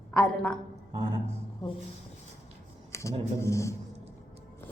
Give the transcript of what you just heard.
അരണ. ആന. 1, 2, 3.